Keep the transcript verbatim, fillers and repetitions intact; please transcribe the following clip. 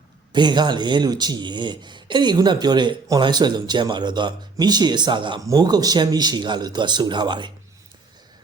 ဘယ်ကလဲလို့ကြည့်ရင်အဲ့ဒီခုနပြောတဲ့ online စွယ်စုံကျမ်းမှာတော့သူကမီးရှည်အစကမိုးကုတ်ရှမ်းမီးရှည်ကလို့သူကဆိုထားပါတယ်။